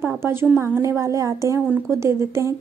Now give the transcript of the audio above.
पापा जो मांगने वाले आते हैं उनको दे देते हैं।